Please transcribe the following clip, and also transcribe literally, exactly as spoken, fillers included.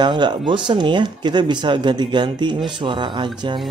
Nggak bosen nih ya, kita bisa ganti-ganti ini suara ajan.